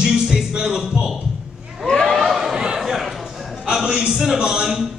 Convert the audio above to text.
Juice tastes better with pulp. I believe Cinnabon.